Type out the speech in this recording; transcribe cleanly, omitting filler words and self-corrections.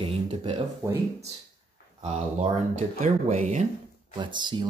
Gained a bit of weight. Lauren did their weigh-in. Let's see.